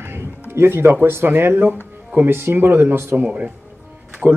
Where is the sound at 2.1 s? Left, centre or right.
Right.